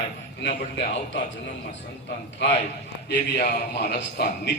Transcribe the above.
એના બદલે આવતા જન્મમાં સંતાન થાય એવી આમાં રસ્તા.